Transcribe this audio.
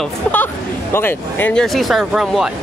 Fuck? Okay, and your shoes are from what?